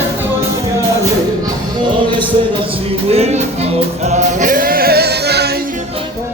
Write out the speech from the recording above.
Kochanie, on jeszcze na silnym kochanie.